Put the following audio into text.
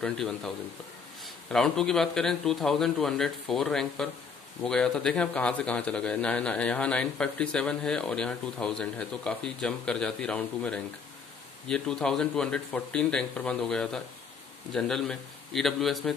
21,000 पर। राउंड 2 की बात करें, 2204 रैंक पर वो गया था। देखें आप कहाँ से कहाँ चला गया, यहाँ 957 है और यहाँ 2000 है, तो काफ़ी जंप कर जाती राउंड 2 में रैंक। ये 2214 रैंक पर बंद हो गया था जनरल में। EWS में।